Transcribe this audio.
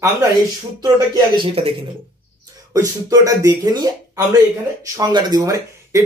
আমরা এই সূত্রটা কি আগে সেটা দেখে নেব। ওই সূত্রটা দেখে নিয়ে আমরা এখানে সংজ্ঞাটা দিব, মানে।